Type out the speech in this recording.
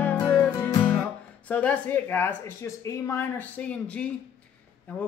I heard you call. So that's it, guys. It's just E minor, C, and G. And we'll